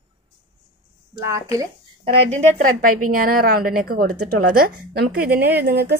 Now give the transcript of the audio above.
ബ്ലാക്കിൽ റെഡിന്റെ thread piping ആണ് round neck കൊടുത്തിട്ടുള്ളത്. നമുക്ക് ഇതിന് നിങ്ങൾക്ക്